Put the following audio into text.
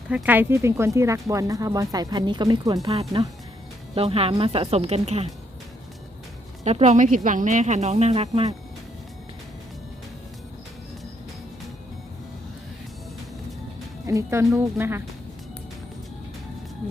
ถ้าใครที่เป็นคนที่รักบอลนะคะ บอลสายพันธุ์นี้ก็ไม่ควรพลาดเนาะ ลองหามาสะสมกันค่ะ รับรองไม่ผิดหวังแน่ค่ะ น้องน่ารักมาก อันนี้ต้นลูกนะคะ